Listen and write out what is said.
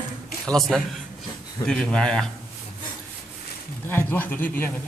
خلصنا. انتبه معايا يا أحمد، انت قاعد لوحده ليه بيعمل؟